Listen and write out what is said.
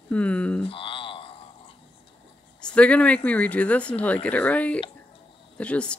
So they're gonna make me redo this until I get it right? They're just